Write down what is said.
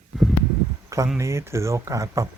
ครั้งนี้ถือโอกาสปรับ